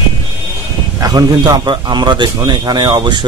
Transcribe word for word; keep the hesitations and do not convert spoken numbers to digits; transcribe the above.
এখন কিন্তু আমরা আমরা দেখুন এখানে অবশ্যই।